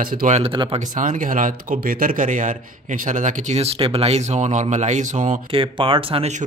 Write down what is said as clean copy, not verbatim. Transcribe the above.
ऐसे दुआ अल्लाह ताला पाकिस्तान के हालात को बेहतर करे यार इंशाअल्लाह, ताकि चीज़ें स्टेबलाइज़ हों, नॉर्मलाइज़ हों, कि पार्ट्स आने शुरू।